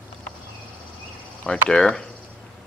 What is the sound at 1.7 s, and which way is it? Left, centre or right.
Speech, centre.